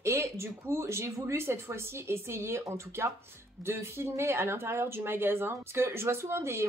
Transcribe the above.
Et du coup, j'ai voulu cette fois-ci essayer en tout cas de filmer à l'intérieur du magasin. Parce que je vois souvent des